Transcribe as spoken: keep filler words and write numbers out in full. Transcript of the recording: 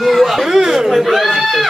Mm.